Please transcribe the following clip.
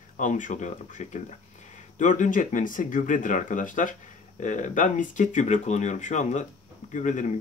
Almış oluyorlar bu şekilde. Dördüncü etmen ise gübredir arkadaşlar. Ben misket gübre kullanıyorum şu anda. Gübrelerimi